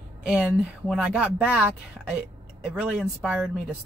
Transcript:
And when I got back, it really inspired me to